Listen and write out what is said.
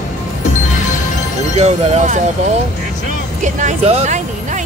Here we go, that outside ball. It's up. Get 90, 90, 90.